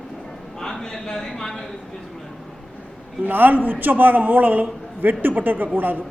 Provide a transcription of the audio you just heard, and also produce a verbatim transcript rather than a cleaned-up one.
மாமியார் இல்லாதவங்க மாமியார் பத்தி பேசக்கூடாது. நான்கு உச்சபாக மூலங்களும் வெட்டுப்பட்டிருக்கக்கூடாது.